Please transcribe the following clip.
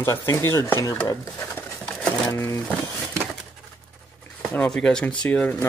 I think these are gingerbread, and I don't know if you guys can see it.